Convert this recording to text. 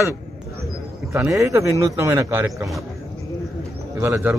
ఇట్లా అనేక వినూత్నమైన కార్యక్రమాలు ఇవాళ జరుగుతున్నాయి.